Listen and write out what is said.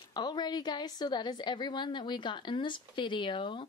Alrighty guys, so that is everyone that we got in this video.